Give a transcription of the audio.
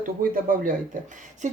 Того й додавайте.